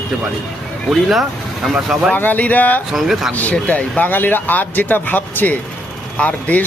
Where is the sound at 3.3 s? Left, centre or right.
Left.